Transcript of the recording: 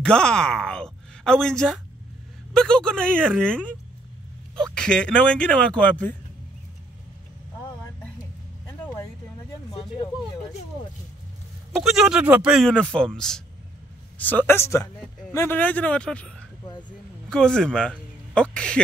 Girl. Awinja, mpaka uko na earring. Okay, na wengine wako wapi? Oh, enda uwaite, unajua nimewambia wakuje Wakuje wote. Ukuje wote tuwapee uniforms. So Esther, naendeleaje na watoto? Tuko wazima. Uko wazima? Okay.